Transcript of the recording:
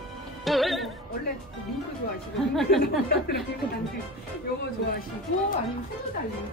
원래 밍크 좋아하시고 밍크 너무 요거 좋아하시고 아니면 후드 달린.